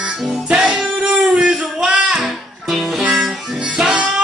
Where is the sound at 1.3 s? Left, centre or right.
Centre.